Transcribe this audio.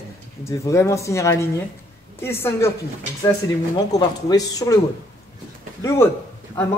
Vous devez vraiment finir aligné. Et 5 burpees. Donc ça, c'est les mouvements qu'on va retrouver sur le WOD. Le WOD.